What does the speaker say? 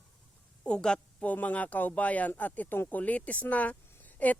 ugat po, mga kaubayan. At itong kulitis na